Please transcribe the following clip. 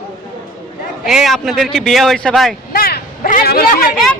এই আপনাদের কি বিয়ে হয়েছে ভাই? না ভাই, বিয়ে হয়নি।